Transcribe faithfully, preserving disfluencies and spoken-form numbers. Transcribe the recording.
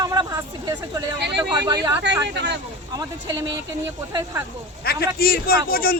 আমরা ভাসছি, ভেসে চলে যাবো, আমাদের ঘর বাড়ি আর থাকবে না। আমাদের ছেলে মেয়েকে নিয়ে কোথায় থাকবো? আমরা কি খাবো? পর্যন্ত।